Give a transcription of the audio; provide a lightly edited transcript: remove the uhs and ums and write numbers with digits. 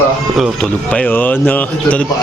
Oh, tulog pa yun, no? Tulog.